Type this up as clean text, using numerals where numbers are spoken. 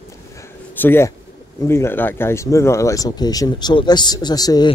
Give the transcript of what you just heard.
So yeah, I'm leaving it at that, guys. Moving on to the next location. So this, as I say,